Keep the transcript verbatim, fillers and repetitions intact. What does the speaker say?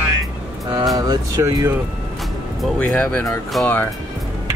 Uh, let's show you what we have in our car.